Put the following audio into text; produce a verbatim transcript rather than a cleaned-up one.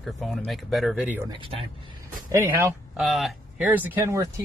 Microphone and make a better video next time. Anyhow, uh, here's the Kenworth T.